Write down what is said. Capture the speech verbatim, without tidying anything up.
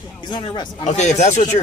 He's not under arrest. I'm not Okay, if that's what you're